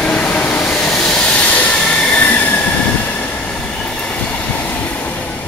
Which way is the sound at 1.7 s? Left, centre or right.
Left.